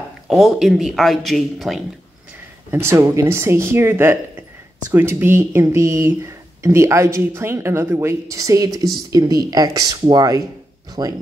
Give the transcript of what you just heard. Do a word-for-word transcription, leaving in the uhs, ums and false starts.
All in the I J plane. And so we're gonna say here that it's going to be in the in the I J plane. Another way to say it is in the X Y plane.